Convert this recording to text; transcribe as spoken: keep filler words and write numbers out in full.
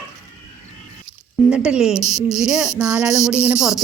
എന്നിട്ടില്ലേ ഇവർ നാലാളും കൂടി ഇങ്ങനെ പുറത്ത്.